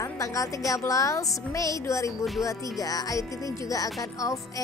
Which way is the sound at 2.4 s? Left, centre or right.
Left.